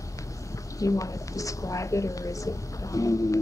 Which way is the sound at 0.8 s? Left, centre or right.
Left.